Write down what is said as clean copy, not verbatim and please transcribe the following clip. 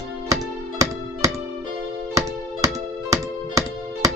(no speech)